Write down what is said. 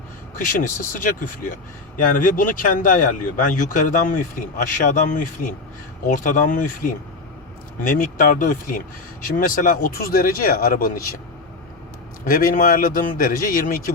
Kışın ise sıcak üflüyor. Yani ve bunu kendi ayarlıyor. Ben yukarıdan mı üfleyeyim, aşağıdan mı üfleyeyim, ortadan mı üfleyeyim, ne miktarda üfleyeyim. Şimdi mesela 30 derece ya arabanın içi. Ve benim ayarladığım derece 22.